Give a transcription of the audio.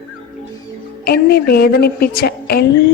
എന്നെ വേദനിപ്പിച്ച എല്ലാ